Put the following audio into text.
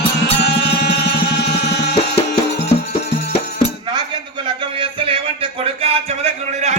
నాకెందుకు లగ్గం వేస్తలేవంటే కొడుక జమదగ్ని.